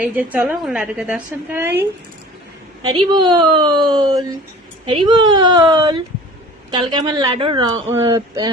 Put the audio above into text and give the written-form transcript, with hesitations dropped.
এই যে চলো আমার লাড্ডুকে দর্শন করাই। হরি বল, হরি বল। কালকে আমার লাড্ডুর।